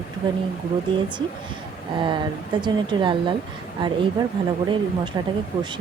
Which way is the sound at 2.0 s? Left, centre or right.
Centre.